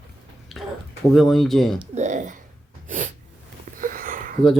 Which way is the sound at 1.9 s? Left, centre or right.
Right.